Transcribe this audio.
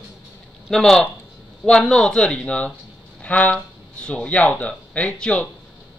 那么 OneNote 这里呢，它所要的，就。